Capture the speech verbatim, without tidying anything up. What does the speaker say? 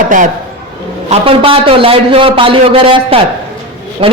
राहतात. आपण पाहतो, लाईट जवळ पाली वगैरे असतात.